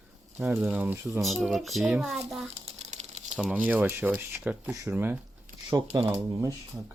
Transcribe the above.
Nereden almışız ona da İçinde bir şey bakayım. vardı. Tamam, yavaş yavaş çıkart, düşürme. Şoktan alınmış.